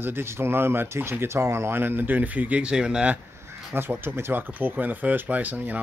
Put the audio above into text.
As a digital nomad, teaching guitar online and doing a few gigs here and there. That's what took me to Acapulco in the first place. And, you know,